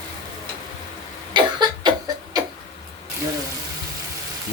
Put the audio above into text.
জোরে বলো।